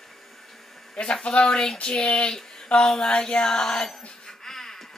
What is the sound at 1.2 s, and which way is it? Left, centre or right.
Speech, centre.